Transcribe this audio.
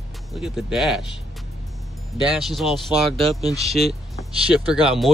Look at the dash. Dash is all fogged up and shit. Shifter got moist.